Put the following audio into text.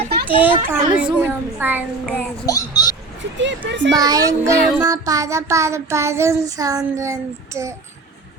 காமிக்கிறோம் பாருங்க. பயங்கரமா பத பத பதன்னு சவுண்ட் வந்துட்டு.